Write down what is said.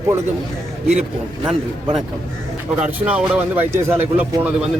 எப்பொழுதும் இருப்போம். நன்றி, வணக்கம். அர்ச்சுனாவோட வந்து வைத்தியசாலைக்குள்ள போனது வந்து.